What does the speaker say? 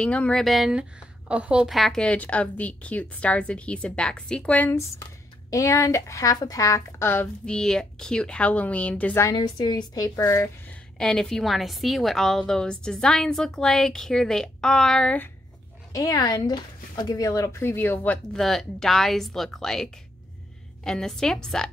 Gingham ribbon, a whole package of the Cute Stars adhesive back sequins, and half a pack of the cute Halloween designer series paper. And if you want to see what all those designs look like, here they are. And I'll give you a little preview of what the dies look like and the stamp set.